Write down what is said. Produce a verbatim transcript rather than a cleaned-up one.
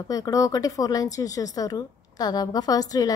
ఎక్కడో ఒకటి four lines use చేస్తారు. దాదాపుగా ఫస్ట్ త్రీ.